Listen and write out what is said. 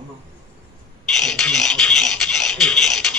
吗？